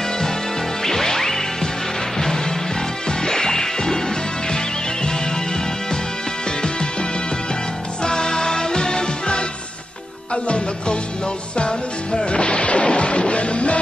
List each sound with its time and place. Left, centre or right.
0.8 s music: centre
6.6 s music: left